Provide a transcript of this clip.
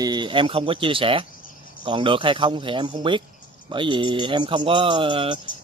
Em không có chia sẻ, còn được hay không thì em không biết, bởi vì em không có.